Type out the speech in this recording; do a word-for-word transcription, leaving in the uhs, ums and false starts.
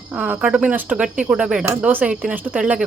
ಕಡುಬಿನಷ್ಟು ಗಟ್ಟಿ ಕೂಡ ಬೇಡ, ದೋಸೆ ಹಿಟ್ಟಿನಷ್ಟು ತೆಳ್ಳಗೆ.